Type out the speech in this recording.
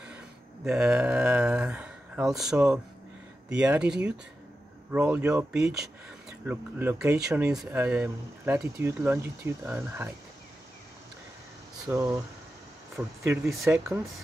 Also the attitude, roll, yaw, pitch, location is latitude, longitude, and height. So for 30 seconds.